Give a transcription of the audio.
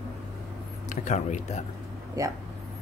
I can't read that. Yeah.